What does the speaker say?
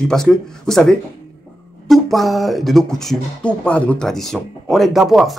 Parce que, vous savez, tout part de nos coutumes, tout part de nos traditions. On est d'abord.